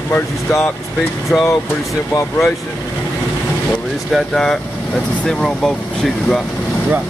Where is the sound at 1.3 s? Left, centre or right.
Centre.